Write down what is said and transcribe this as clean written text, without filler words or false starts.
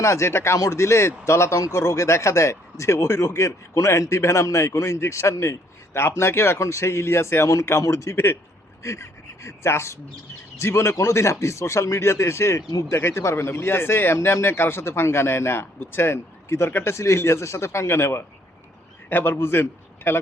না, যেটা কামড় দিলে জলাতঙ্ক রোগে দেখা দেয়, যে ওই রোগের কোনো অ্যান্টিভেনাম নাই, কোনো ইঞ্জেকশন নেই। তা আপনাকেও এখন সেই ইলিয়াসে এমন কামড় দিবে চাষ জীবনে কোনোদিন আপনি সোশ্যাল মিডিয়াতে এসে মুখ দেখাইতে পারবেন না। ইলিয়াসে এমনি এমনি কারোর সাথে ফাঙ্গা নেয় না, বুঝছেন? কি দরকারটা ছিল ইলিয়াসের সাথে ফাঙ্গা নেওয়া? এবার বুঝেন ঠেলা।